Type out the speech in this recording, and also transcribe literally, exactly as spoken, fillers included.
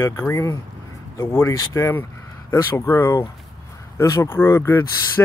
Green, the woody stem. This will grow, this will grow a good